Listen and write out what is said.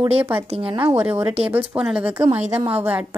கூடயே பார்த்தீங்கன்னா ஒரு டேபிள் ஸ்பூன் அளவுக்கு மைதா மாவு ஆட்.